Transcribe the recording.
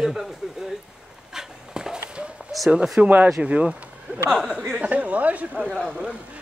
Saiu na filmagem, viu? É lógico, tá gravando.